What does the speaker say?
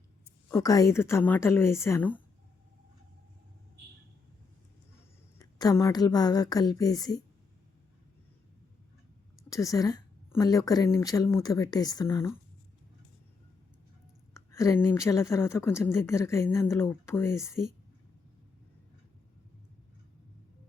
ఒక 5 టమాటాలు వేసాను. టమాటాలు బాగా కలిపేసి చూసారా, మళ్ళీ ఒక 2 నిమిషాలు మూత పెట్టేస్తున్నాను. 2 నిమిషాల తర్వాత కొంచెం దగ్గరకు అయింది. అందులో ఉప్పు వేసి.